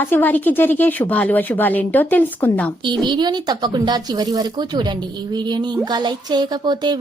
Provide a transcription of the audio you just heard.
రాశి వారికి జరిగే శుభాలు అశుభాలేంటో తెలుసుకుందాం. ఈ వీడియోని తప్పకుండా చివరి వరకు చూడండి. ఈ వీడియోని ఇంకా లైక్ చేయకపోతే